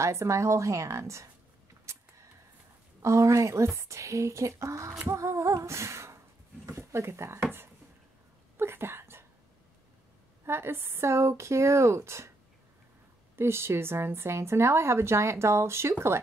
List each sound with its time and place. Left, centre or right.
0.0 s a woman's voice: right
1.9 s a sound: right
3.0 s a woman's voice: right
5.0 s a sound: right
6.8 s speech: right
8.5 s whispering: right
10.4 s speech: right
13.4 s speech: right